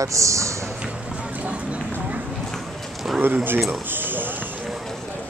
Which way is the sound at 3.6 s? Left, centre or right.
Right.